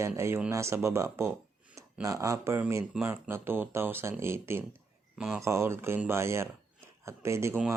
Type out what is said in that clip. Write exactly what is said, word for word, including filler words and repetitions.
Ay yung nasa baba po na upper mint mark na two thousand eighteen, mga ka-old coin buyer. At pwede ko nga.